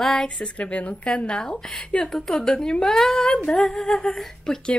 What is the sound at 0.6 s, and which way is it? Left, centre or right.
A woman's voice, left.